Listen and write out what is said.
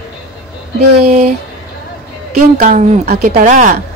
で、玄関開けたら、